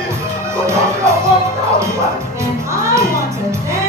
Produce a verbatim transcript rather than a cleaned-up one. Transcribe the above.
And I want to thank.